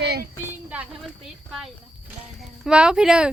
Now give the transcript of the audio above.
ปิ้งดังให้มันติดไฟนะ ว้าวพี่เด้อ.